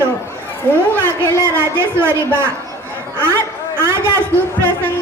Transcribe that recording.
હું વાઘેલા રાજેશ્વરી બા આજ આ શુભ પ્રસંગ.